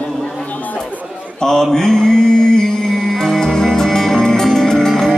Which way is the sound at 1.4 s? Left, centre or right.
Centre.